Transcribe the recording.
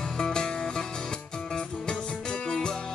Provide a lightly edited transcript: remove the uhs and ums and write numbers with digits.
Mr. Wilson took a ride.